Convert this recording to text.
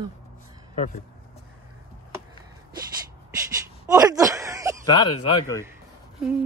Perfect. What the? That is ugly.